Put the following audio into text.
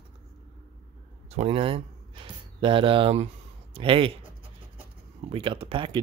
29? That, hey, we got the package.